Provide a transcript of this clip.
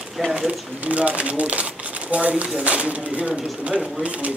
candidates. We do not endorse parties, and as you're going to hear in just a minute, we're equally